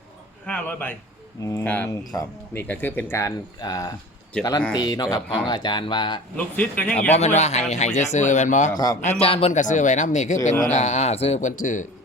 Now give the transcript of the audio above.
500 ใบ ครับ ครับ นี่ก็คือเป็นการการันตีเนาะครับของอาจารย์ว่า ลูกศิษย์ก็ยัง บ่แมันว่าให้ซื่อๆแม่นบ่ ครับ อาจารย์เพิ่นก็ซื้อไว้นำนี่คือเป็น ซื้อไว้นำ ซื้อเพิ่นซื้อ